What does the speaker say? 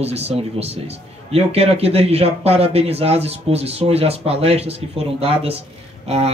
Exposição de vocês. E eu quero aqui desde já parabenizar as exposições e as palestras que foram dadas.